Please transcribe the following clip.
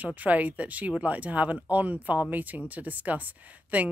Trade that she would like to have an on-farm meeting to discuss things.